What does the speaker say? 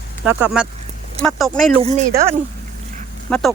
แล้วก็มาตกในหลุมนี่เด้อนี่ มาตก